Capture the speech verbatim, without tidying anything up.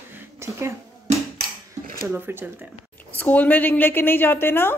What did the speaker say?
ठीक है, चलो फिर चलते हैं। स्कूल में रिंग लेके नहीं जाते ना?